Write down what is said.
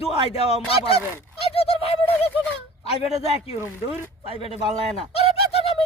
দোয়াই দেওয়া মা পারবে। আজ তোর ভাই বেড়ে গেছো না? প্রাইভেটে যায় কি রুম দূর, প্রাইভেটে ভালো লাগে না। আরে বেতন আমি।